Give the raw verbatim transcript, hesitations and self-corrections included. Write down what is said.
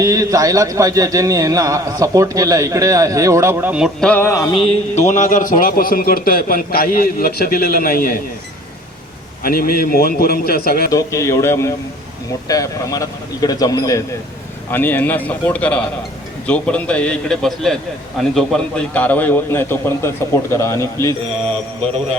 जायलाच पाहिजे ज्यांनी यांना सपोर्ट केला इकडे. हे एवढा मोठं आम्ही दोन हजार सोळापासून करतोय, पण काही लक्ष दिलेलं नाही आहे. आणि मी मोहनपुरमच्या सगळ्या दो की एवढ्या मोठ्या प्रमाणात इकडे जमले आहेत आणि यांना सपोर्ट करा. जोपर्यंत हे इकडे बसले आहेत आणि जोपर्यंत ही कारवाई होत नाही, तोपर्यंत सपोर्ट करा आणि प्लीज बरोबर.